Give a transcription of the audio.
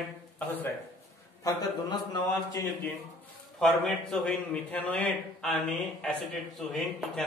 असंच राहील, फक्त दोनच नावा चेंज होतील. फॉर्मेटचं होईल मिथॅनोएट आणि ॲसिटेटचं होईल.